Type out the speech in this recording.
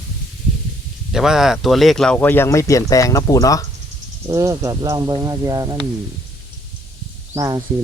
แต่ว่าตัวเลขเราก็ยังไม่เปลี่ยนแปลงนะปู่เนาะ เออก็ลองเบิ่งว่าเทื่อมันมาจั่งซี้